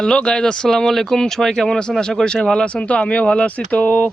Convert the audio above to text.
Hello guys, আসসালামু আলাইকুম। সবাই কেমন আছেন? আশা করি সবাই ভালো আছেন। তো আমিও ভালো আছি। তো।